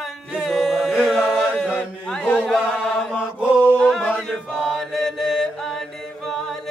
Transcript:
Ndizobaleka kanjani ngoba amakhomba andivalele.